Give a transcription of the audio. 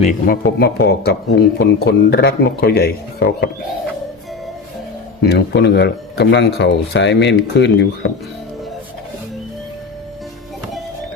นี่ก็มาพบมาพ้อกับลุงพลคนรักนกเขาใหญ่เขาครับ นี่ลุงพลก็กำลังเข้าสายเมรุคืนอยู่ครับ